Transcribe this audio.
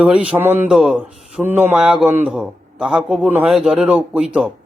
হরি সম্বন্ধ শূন্য মায়াগন্ধ, তাহা কবু নহে জড়েরও কৈতব।